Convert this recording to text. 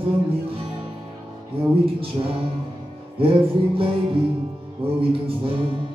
Me. Yeah, we can try every maybe, but we can fail.